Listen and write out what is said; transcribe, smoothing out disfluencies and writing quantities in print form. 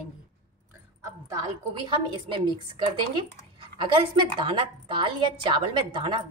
अब दाल को भी हम इसमें मिक्स कर देंगे। अगर इसमें दाना, दाल या चावल में दाना